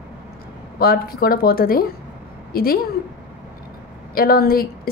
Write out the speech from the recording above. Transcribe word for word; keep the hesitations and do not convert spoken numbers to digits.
వాటికి కూడా పోతుంది. ఇది ఎలా ఉంది?